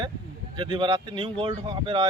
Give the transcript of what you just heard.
যে দিবারাত্রি new gold হাবের।